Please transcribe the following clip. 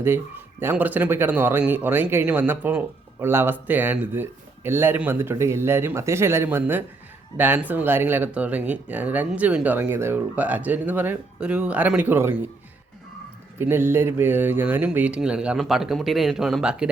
അതെ, ഞാൻ കുറച്ച് നേരം പോയി കിടന്ന് ഉറങ്ങിക്കഴിഞ്ഞ് വന്നപ്പോൾ ഉള്ള അവസ്ഥയാണിത്. എല്ലാവരും വന്നിട്ടുണ്ട്, എല്ലാവരും അത്യാവശ്യം എല്ലാവരും വന്ന് ഡാൻസും കാര്യങ്ങളൊക്കെ തുടങ്ങി. ഞാനൊരു 5 മിനിറ്റ് ഉറങ്ങിയതേ ഉള്ളൂ. 5 മിനിറ്റ് എന്ന് പറയാൻ ഒരു അരമണിക്കൂർ ഉറങ്ങി. പിന്നെ എല്ലാവരും ഞാനും വെയിറ്റിങ്ങിലാണ്, കാരണം പടക്കം പൊട്ടിയത് കഴിഞ്ഞിട്ട് വേണം ബാക്കി.